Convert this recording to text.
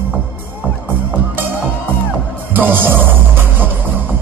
Don't stop.